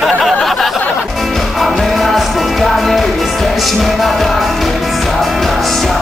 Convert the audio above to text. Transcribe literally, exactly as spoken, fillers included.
A my na spotkanie jesteśmy na tak, więc zapraszamy.